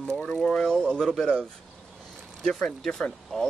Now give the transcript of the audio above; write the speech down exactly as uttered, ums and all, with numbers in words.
Motor oil, a little bit of different different olive.